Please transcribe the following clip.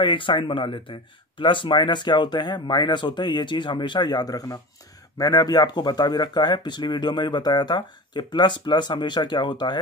एक साइन बना लेते हैं। प्लस माइनस क्या होते हैं, माइनस होते हैं। ये चीज हमेशा याद रखना। मैंने अभी आपको बता भी रखा है, पिछली वीडियो में भी बताया था कि प्लस प्लस हमेशा क्या होता है।